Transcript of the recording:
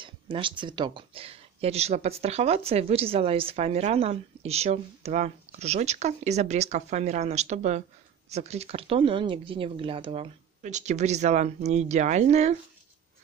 Наш цветок. Я решила подстраховаться и вырезала из фоамирана еще два кружочка из обрезков фоамирана, чтобы закрыть картон, и он нигде не выглядывал. Кружочки вырезала не идеальные.